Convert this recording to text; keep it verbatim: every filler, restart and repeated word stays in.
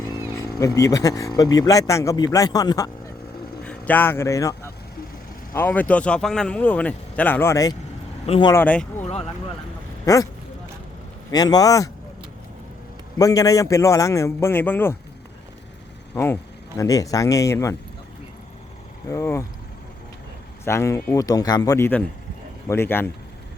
ไปบีบ ไปบีบไล่ตั้งก็บีบไล่นอนเนาะ จ้าก็เลยเนาะ เอาไปตรวจสอบฟังนั่นมึงรู้ป่ะนี่จะล่ะรอใด มันหัวรอใด โอ้ล้อหลังล้อหลังครับ ฮะ แม่นบ่ เบิ่งจังไดยังเป็นล้อหลังเนี่ยเบิ่งให้เบิ่งดู เอานั่นดิสร้างไงเห็นบ่ โอ้ สร้างอู่ตรงคำพอดีต้น บริการ